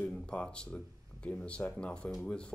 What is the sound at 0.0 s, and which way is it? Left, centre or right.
Speech, centre.